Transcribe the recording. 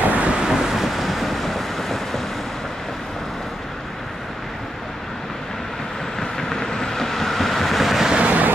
(no speech)